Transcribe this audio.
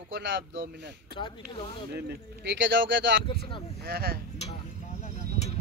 रुको ना आप 2 मिनट। चाय पी के जाऊंगा। नहीं, पी के जाओगे तो।